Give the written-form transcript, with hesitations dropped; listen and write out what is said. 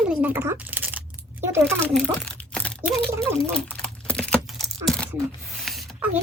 보내준다니까 다. 이것도 10장만 보내주고. 이거는 솔직히 상관이 없는데. 아, 잠깐만. 아, 얘.